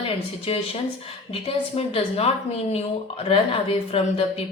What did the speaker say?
And situations. Detachment does not mean you run away from the people.